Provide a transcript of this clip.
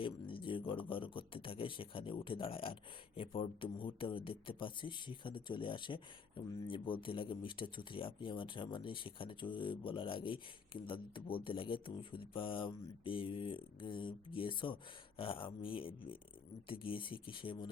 যে গড় গড় করতে থাকে সেখানে উঠে দাঁড়ায়। আর এরপর মুহূর্তে আমরা দেখতে পাচ্ছি সেখানে চলে আসে, বলতে লাগে মিস্টার চৌধুরী আপনি আমার মানে সেখানে বলার আগেই কিন্তু আদিত্য বলতে লাগে তুমি সুদীপা গিয়েছো, আমি গিয়েছি কি সে মনে।